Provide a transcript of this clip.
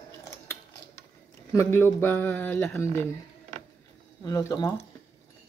Magloba laham din. Ang luto mo?